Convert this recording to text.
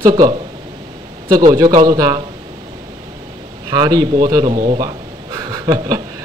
这个我就告诉他，哈利波特的魔法。